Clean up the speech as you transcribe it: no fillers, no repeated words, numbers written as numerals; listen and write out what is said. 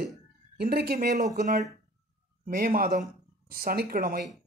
இன்றைக்கு மேல்நோக்கு நாள் மே மாதம் சனிக்கிழமை.